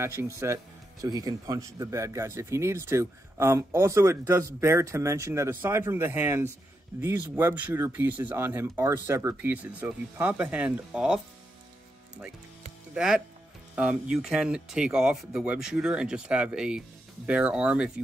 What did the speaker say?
Matching set so he can punch the bad guys if he needs to. Also, it does bear to mention that aside from the hands, these Webshooter pieces on him are separate pieces. So if you pop a hand off like that, you can take off the web shooter and just have a bare arm if you